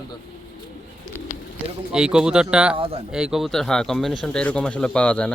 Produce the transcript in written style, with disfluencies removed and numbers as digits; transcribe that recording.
এই কবুতরটা, এই কবুতর, হ্যাঁ, কম্বিনেশনটা এরকম আসলে পাওয়া যায় না।